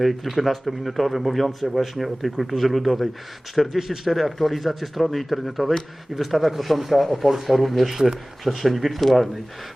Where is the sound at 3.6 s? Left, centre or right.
Centre.